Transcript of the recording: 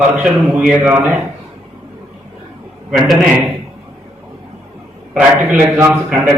పరీక్షలు ముగియగానే వెంటనే practical exams conduct.